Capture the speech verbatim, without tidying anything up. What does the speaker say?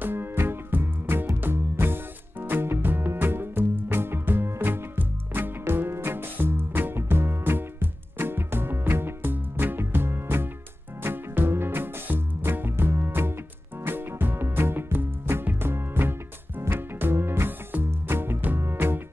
(no speech)